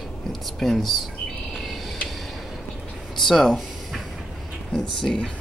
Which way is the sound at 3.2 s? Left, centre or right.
Centre.